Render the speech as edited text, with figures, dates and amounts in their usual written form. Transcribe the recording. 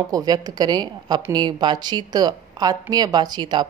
को व्यक्त करें, अपनी बातचीत, आत्मीय बातचीत आप।